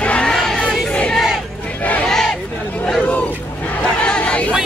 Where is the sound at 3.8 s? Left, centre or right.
Left.